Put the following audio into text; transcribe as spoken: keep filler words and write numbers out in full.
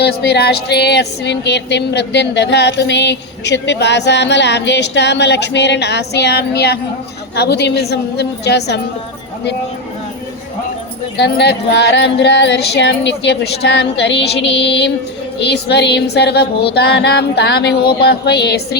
అస్మి రాష్ట్రే అస్మిన్ కీర్తిం వృద్ధిం దధాతు మే. క్షుత్పిపాసామలాం జ్యేష్ఠామలక్ష్మీర్నాస్యామ్యహం అభుతిం సం చ సం గంధద్వారాం దురాదర్శ్యాం నిత్యపుష్టాం కరీషిణీం ఈశ్వరీం సర్వభూతానాం తామిహోపహ్వయే శ్రీ.